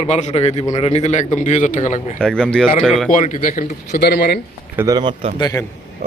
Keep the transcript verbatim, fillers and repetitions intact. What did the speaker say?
বারোশো টাকায় দিব না, এটা নিতে একদম দুই হাজার টাকা লাগবে। একদম দুই হাজার টাকা। কারণ কোয়ালিটি দেখেন, একটু ফেদারে মারেন। ফেদারে মারতাম। দেখেন।